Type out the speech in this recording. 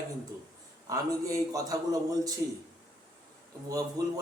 কিন্তু আমি যে এই কথাগুলো বলছি ভুল।